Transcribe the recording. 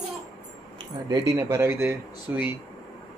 ડેડીને ભરાવી દે સુઈ.